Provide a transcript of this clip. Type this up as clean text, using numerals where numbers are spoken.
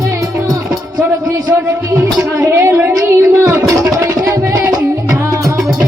સરખી સરખી સાહેલડીમાં. વેલી આવજે.